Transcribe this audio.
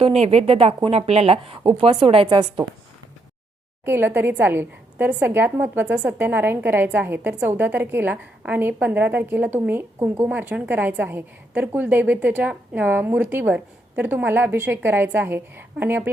तो नैवेद्य दाखवून आपल्याला उपवास सोडायचा असतो. केलं तरी चालेल. तर सगळ्यात महत्त्वाचं सत्यनारायण करायचं आहे. तर 14 तारखेला आणि 15 तारखेला तुम्ही कुंकुमार्चन करायचं आहे. तर कुलदैवतेच्या मूर्तीवर तर तुम्हाला अभिषेक करायचा आहे आणि आपल्या.